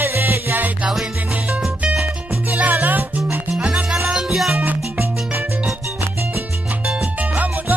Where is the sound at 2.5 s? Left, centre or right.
Right.